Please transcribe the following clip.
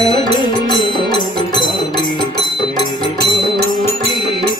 जन्मों में स्वामी मेरी।